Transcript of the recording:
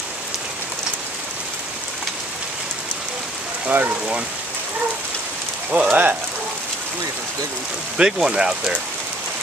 There's one. Look at that. Look at this big one. Big one out there.